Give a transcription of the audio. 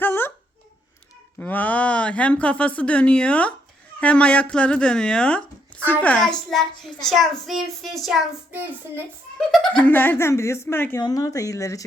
Bakalım. Vay, hem kafası dönüyor hem ayakları dönüyor. Süper. Arkadaşlar şanslıyım, siz şanslı değilsiniz. Nereden biliyorsun? Belki onlar da iyileri.